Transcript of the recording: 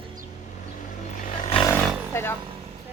Selam.